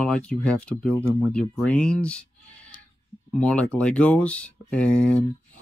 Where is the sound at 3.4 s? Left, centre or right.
Centre.